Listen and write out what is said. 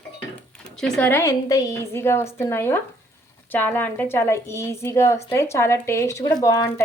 చూసారా ఎంత ఈజీగా వస్తున్నాయో? చాలా అంటే చాలా ఈజీగా వస్తాయి, చాలా టేస్ట్ కూడా బాగుంటాయి.